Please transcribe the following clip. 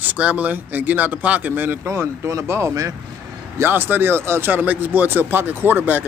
Scrambling and getting out the pocket, man, and throwing the ball, man. Y'all study trying to make this boy to a pocket quarterback.